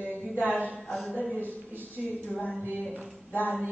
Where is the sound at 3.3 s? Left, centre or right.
Left.